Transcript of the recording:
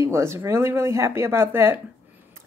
Was really, really happy about that.